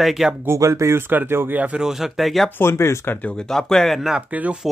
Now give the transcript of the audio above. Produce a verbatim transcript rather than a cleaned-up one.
है कि आप गूगल पे यूज़ करते होगे या फिर हो सकता है कि आप फ़ोन पे यूज़ करते होगे। तो आपको क्या करना है, आपके जो